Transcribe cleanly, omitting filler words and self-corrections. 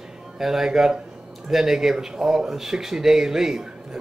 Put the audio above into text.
And then they gave us all a 60-day leave.